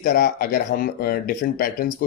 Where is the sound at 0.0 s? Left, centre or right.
Left.